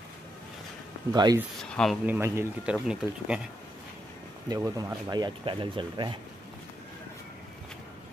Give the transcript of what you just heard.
Guys हम अपनी मंजिल की तरफ निकल चुके हैं। देखो तुम्हारा भाई आज पैदल चल रहे हैं।